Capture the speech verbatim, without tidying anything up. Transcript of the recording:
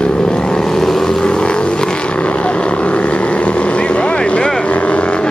She riding that.